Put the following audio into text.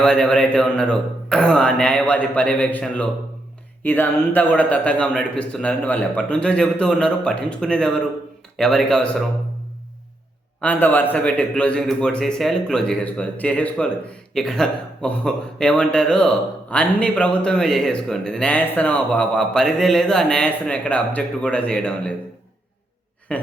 ఎవరైతే ఉన్నారో ఆ న్యాయవాది పర్యవేక్షణలో ఇదంతా కూడా తతంగం నడిపిస్తున్నారని వాళ్ళు ఎప్పటి నుంచో చెబుతూ ఉన్నారు. పట్టించుకునేది ఎవరు? ఎవరికి అవసరం? అంత వరుస పెట్టి క్లోజింగ్ రిపోర్ట్స్ చేసేయాలి, క్లోజ్ చేసేసుకోవాలి. ఇక్కడ ఏమంటారు, అన్నీ ప్రభుత్వమే చేసేసుకోండి. న్యాయస్థానం ఆ పరిధే లేదు, ఆ న్యాయస్థానం ఎక్కడ అబ్జెక్ట్ కూడా చేయడం లేదు.